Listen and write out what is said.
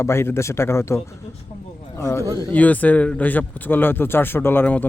বাহিরের দেশের টাকার হয়তো ইউএস এর হিসাব করলে হয়তো $400 মতন।